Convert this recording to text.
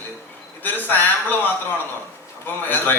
ഇതൊരു സാമ്പിള് മാത്രമാണെന്ന് പറഞ്ഞു. അപ്പം.